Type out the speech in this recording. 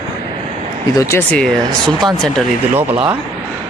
ఇది వచ్చేసి సుల్తాన్ సెంటర్. ఇది లోపల.